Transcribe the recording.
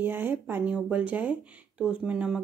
लिया है। पानी उबल जाए तो उसमें नमक।